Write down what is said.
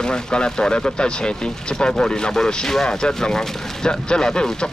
刚才大粒阁带青甜，这包5年若无就死我，这两项，这内底有足。